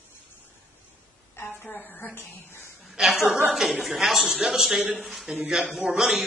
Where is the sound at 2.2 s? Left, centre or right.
Left.